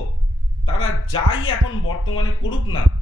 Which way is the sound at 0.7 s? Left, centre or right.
Left.